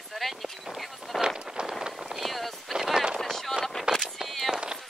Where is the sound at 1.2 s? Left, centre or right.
Right.